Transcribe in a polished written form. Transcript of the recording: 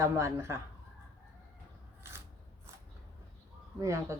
ำวันค่ะ ไม่ยังก็